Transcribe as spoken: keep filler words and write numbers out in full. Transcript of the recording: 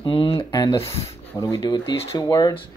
Ng and th. What do we do with these two words?